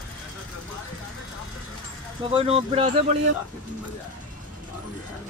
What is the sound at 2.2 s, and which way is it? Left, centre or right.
Speech, centre.